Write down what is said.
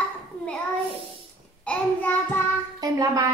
Mẹ ơi, em ra ba. Em là ba.